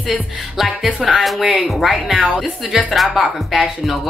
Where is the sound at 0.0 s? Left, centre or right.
Centre.